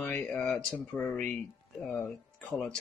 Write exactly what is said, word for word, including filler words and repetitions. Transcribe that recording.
uh, temporary uh, collar.